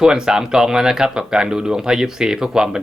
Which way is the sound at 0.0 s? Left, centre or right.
Centre.